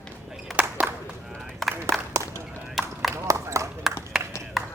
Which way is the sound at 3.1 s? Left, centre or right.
Right.